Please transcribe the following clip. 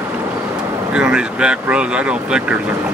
You know, these back roads, I don't think there's a